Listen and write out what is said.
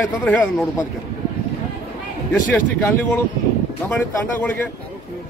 ಆಯ್ತಂದ್ರೆ ಹೇಳ ನೋಡು. ಅದಕ್ಕೆ SC ST ಕಾಲನಿಗಳು, ಲಂಬಾಣಿ ತಾಂಡಗಳಿಗೆ.